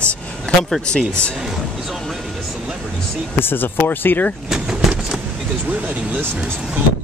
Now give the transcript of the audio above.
Comfort seats. This is a four-seater. Because we're letting listeners call.